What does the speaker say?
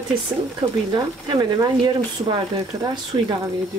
Patatesin kabıyla hemen hemen yarım su bardağı kadar su ilave ediyorum.